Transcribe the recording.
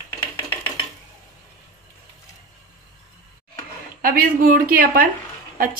अब इस गुड़ की अपन अच्छे